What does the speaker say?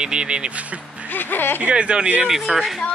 Need any. You guys don't need any for.